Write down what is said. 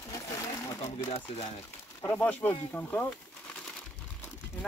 آقا میگه دست دنت. برو باش بازی کن، خب.